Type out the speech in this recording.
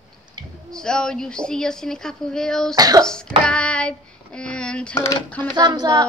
So you see us in a couple of videos. Subscribe and comment down below.